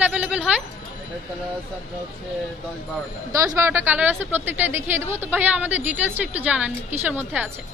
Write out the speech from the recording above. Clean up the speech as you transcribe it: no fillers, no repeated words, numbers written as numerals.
Available হয়? এটার colour আছে আপনার হচ্ছে 10-12টা। 10-12টা কালার আছে, প্রত্যেকটাই দেখিয়ে দেবো। তো ভাইয়া আমাদের ডিটেলসটা একটু জানান কিসের মধ্যে আছে।